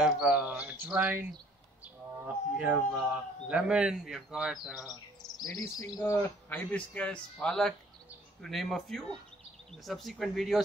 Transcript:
Have ajwain, we have lemon, we have got lady's finger, hibiscus, palak, to name a few. In the subsequent videos,